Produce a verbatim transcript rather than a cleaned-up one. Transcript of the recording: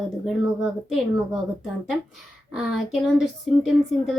ಗಂಡು ಮಗು ಆಗುತ್ತೆ, ಹೆಣ್ಮಗು ಆಗುತ್ತಾ ಅಂತ. ಕೆಲವೊಂದು ಸಿಮ್ಟಮ್ಸಿಂದಲೂ.